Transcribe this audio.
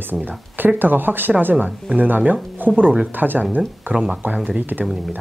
있습니다. 캐릭터가 확실하지만 은은하며 호불호를 타지 않는 그런 맛과 향들이 있기 때문입니다.